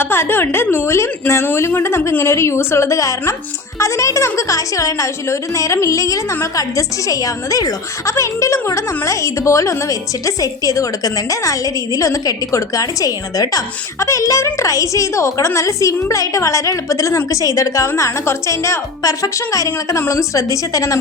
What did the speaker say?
അപ്പോൾ അതുകൊണ്ട് നൂലും കൊണ്ട് നമുക്ക് ഇങ്ങനെ ഒരു യൂസ് ഉള്ളത് കാരണം അതിനായിട്ട് നമുക്ക് കാശ് കളയേണ്ട ആവശ്യമില്ല. ഒരു നേരം ഇല്ലെങ്കിലും നമ്മൾക്ക് അഡ്ജസ്റ്റ് ചെയ്യാവുന്നതേ ഉള്ളൂ. അപ്പോൾ എൻഡിലും കൂടെ നമ്മൾ ഇതുപോലെ ഒന്ന് വെച്ചിട്ട് സെറ്റ് ചെയ്ത് കൊടുക്കുന്നുണ്ട്. നല്ല രീതിയിൽ ഒന്ന് കെട്ടിക്കൊടുക്കുകയാണ് ചെയ്യണത് കേട്ടോ. അപ്പോൾ എല്ലാവരും ട്രൈ ചെയ്ത് നോക്കണം. നല്ല സിമ്പിളായിട്ട് വളരെ എളുപ്പത്തിൽ നമുക്ക് ചെയ്തെടുക്കാവുന്നതാണ്. കുറച്ച് അതിന്റെ പെർഫെക്ഷൻ കാര്യങ്ങളൊക്കെ നമ്മളൊന്ന് ശ്രദ്ധിച്ചാൽ തന്നെ.